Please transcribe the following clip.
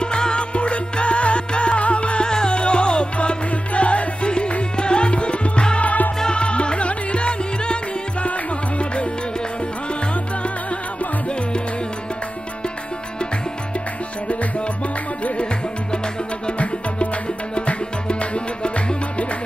ना मुड़ के आवे ओ परदेसी।